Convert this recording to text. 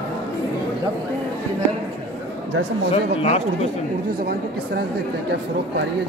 रब्त तो इनहेरेंट है। जैसे मौजूदा वक्त में उर्दू ज़बान को किस तरह से देखते हैं, क्या फ़रोग़ पा रही है?